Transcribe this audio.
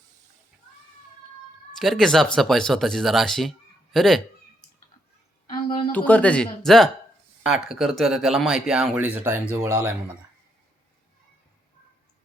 कर की साफसफाई स्वतःची जरा अशी. अरे. आंघोळ नको. तू कर त्याची, जा. नाटकं करतोय आता, त्याला माहिती आहे आंघोळीचा टाइम जवळ आलाय म्हणून आता.